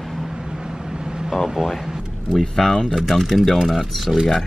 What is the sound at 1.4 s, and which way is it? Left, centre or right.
Speech, centre.